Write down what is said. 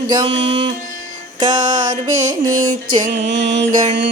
கார்வேணி செங்கண்.